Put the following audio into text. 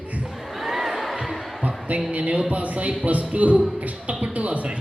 10 എങ്ങനെയോ പാസ്സായി, +2 കഷ്ടപ്പെട്ട് പാസ്സായി.